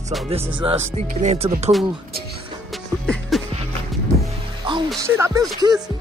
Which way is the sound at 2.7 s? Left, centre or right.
Centre.